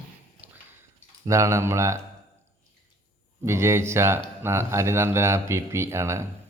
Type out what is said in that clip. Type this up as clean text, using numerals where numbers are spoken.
ഇതാണ് നമ്മളെ വിജയിച്ച ഹരിനന്ദന PP ആണ്.